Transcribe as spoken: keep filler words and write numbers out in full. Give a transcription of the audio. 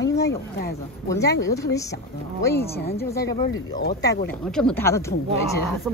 应该有盖子。我们家有一个特别小的，我以前就在这边旅游带过两个这么大的桶回去。这么。